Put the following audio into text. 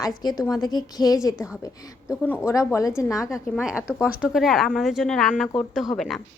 আজকে তোমাদেরকে খেয়ে যেতে হবে। তখন ওরা বলে যে না কাকিমা, এত কষ্ট করে আর আমাদের জন্য রান্না করতে হবে না।